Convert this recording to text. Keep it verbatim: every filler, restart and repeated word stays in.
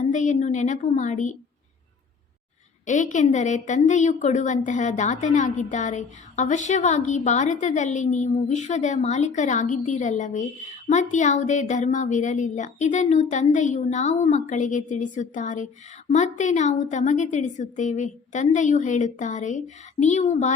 ತಂದೆಯನ್ನು ನೆನಪು ಮಾಡಿ. ಏಕೆಂದರೆ ತಂದೆಯು ಕೊಡುವಂತಹ ದಾತನಾಗಿದ್ದಾರೆ. ಅವಶ್ಯವಾಗಿ ಭಾರತದಲ್ಲಿ ನೀವು ವಿಶ್ವದ ಮಾಲೀಕರಾಗಿದ್ದೀರಲ್ಲವೇ? ಮತ್ಯಾವುದೇ ಧರ್ಮವಿರಲಿಲ್ಲ. ಇದನ್ನು ತಂದೆಯು ನಾವು ಮಕ್ಕಳಿಗೆ ತಿಳಿಸುತ್ತಾರೆ. ಮತ್ತೆ ನಾವು ತಮಗೆ ತಿಳಿಸುತ್ತೇವೆ. ತಂದೆಯು ಹೇಳುತ್ತಾರೆ, ನೀವು.